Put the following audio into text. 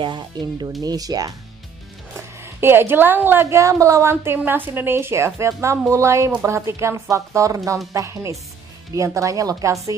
Indonesia. Ya, jelang laga melawan timnas Indonesia, Vietnam mulai memperhatikan faktor non-teknis, di antaranya lokasi.